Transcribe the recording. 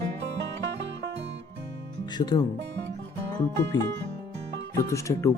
সুতরাং ফুলকপি যথেষ্ট একটা।